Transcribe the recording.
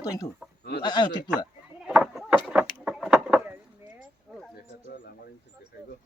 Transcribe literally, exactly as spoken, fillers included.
To into. Ayo titua.